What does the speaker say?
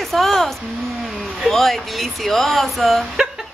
Sauce. Oh, delicioso.